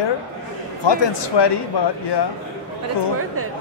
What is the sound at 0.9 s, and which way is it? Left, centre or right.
Speech, left.